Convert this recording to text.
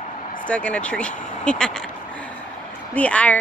Stuck in a tree. The iron.